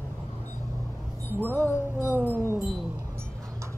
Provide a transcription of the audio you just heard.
Whoa.